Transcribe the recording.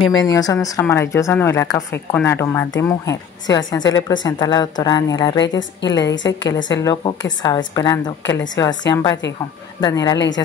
Bienvenidos a nuestra maravillosa novela Café con Aroma de Mujer. Sebastián se le presenta a la doctora Daniela Reyes y le dice que él es el loco que estaba esperando, que él es Sebastián Vallejo. Daniela le dice a